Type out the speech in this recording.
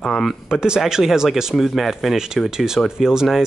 But this actually has like a smooth matte finish to it too, so it feels nice.